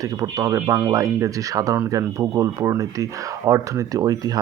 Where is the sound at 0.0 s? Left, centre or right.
Right.